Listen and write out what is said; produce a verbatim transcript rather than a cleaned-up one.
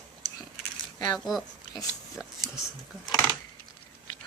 라고 했어. 됐습니까?